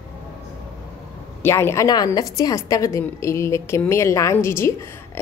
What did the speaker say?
يعني أنا عن نفسي هستخدم الكمية اللي عندي دي.